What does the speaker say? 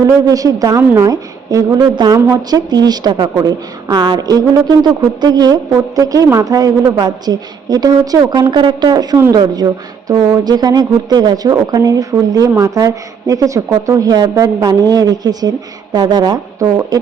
এগুলোর বেশি দাম নয়, এগুলোর দাম হচ্ছে 30 টাকা করে। আর এগুলো কিন্তু ঘুরতে গিয়ে প্রত্যেকেই মাথায় এগুলো বাঁধছে। এটা হচ্ছে ওখানকার একটা সৌন্দর্য। তো যেখানে ঘুরতে গেছো ওখানে ফুল দিয়ে মাথায় দেখেছো কত হেয়ার ব্যান্ড বানিয়ে রেখেছেন দাদারা। তো।